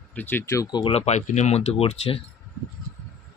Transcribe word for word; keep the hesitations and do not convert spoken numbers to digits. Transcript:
হচ্ছে চৌকোগুলো পাইপিনের মধ্যে পড়ছে।